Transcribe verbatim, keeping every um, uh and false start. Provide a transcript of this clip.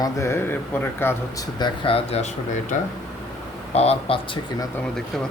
আমাদের এরপরে কাজ হচ্ছে দেখা যে আসলে এটা পাওয়ার পাচ্ছে কিনা। তো আমরা দেখতে পাচ্ছি।